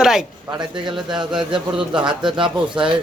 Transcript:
Right. পাঠাইতে গেলে দেখা যায় যে পর্যন্ত হাতে না পৌঁছায়।